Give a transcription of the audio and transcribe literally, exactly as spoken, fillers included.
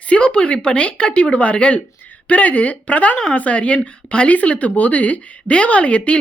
சிவப்பு ரிப்பனை கட்டிவிடுவார்கள். பிறகு பிரதான ஆசாரியன் பலி செலுத்தும் போது தேவாலயத்தில்.